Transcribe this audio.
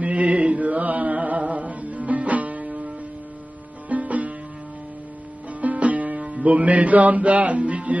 Meydana. Bu meydanda nice.